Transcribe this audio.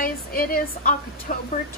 Guys, it is October